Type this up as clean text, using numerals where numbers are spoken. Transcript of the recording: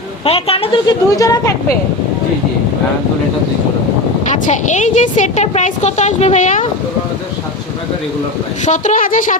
ভাইয়া, কানের দুল কি দুই জোড়া থাকবে? জি, কানের দুল এটা দুই জোড়া। আচ্ছা, এই যে সেটটার প্রাইস কত আসবে ভাইয়া? 17,700 টাকা রেগুলার প্রাইস। 17,700।